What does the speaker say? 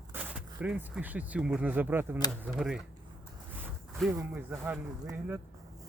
В принципі, ще цю можна забрати, вона згори. Дивимось загальний вигляд.